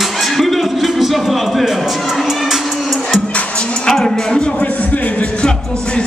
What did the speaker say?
Who knows the Cupid Shuffle out there? All right, we're gonna face the stage and clap those hands.